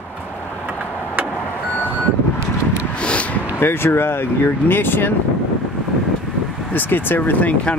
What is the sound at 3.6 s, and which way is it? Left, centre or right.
Speech, left.